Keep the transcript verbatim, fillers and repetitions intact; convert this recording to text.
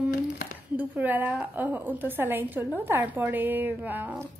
দুপুরবেলা ও তো স্যালাইন চললো, তারপরে।